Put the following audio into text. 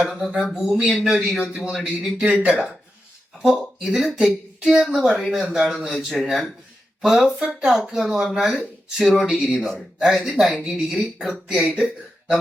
കാരണം എന്ന് പറഞ്ഞാൽ ഭൂമി തന്നെ ഒരു 23 ഡിഗ്രി ടിൽറ്റഡാണ്. അപ്പോൾ ഇതിൽ തെറ്റ് എന്ന് പറയുന്നത് എന്താണെന്ന് വെച്ച് കഴിഞ്ഞാൽ, പെർഫെക്റ്റ് ആക്കുക എന്ന് പറഞ്ഞാൽ 0 ഡിഗ്രി എന്ന് പറയും. അതായത് 90 ഡിഗ്രി കൃത്യമായിട്ട്.